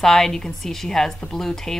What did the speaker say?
Side, you can see she has the blue table.